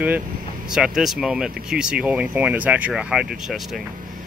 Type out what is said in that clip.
It. So at this moment, the QC holding point is actually a hydrotesting.